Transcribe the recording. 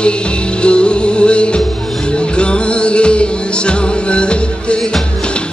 You go away, I'll come again some other day.